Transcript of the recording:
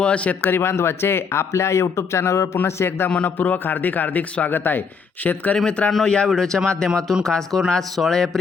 शेतकरी बांधवाचे आपल्या यूट्यूब चॅनलवर पुन्हा एकदा मनपूर्वक हार्दिक हार्दिक स्वागत आहे. शेतकरी मित्रांनो, या व्हिडिओच्या माध्यमातून खास करून आज 16 एप्रिल.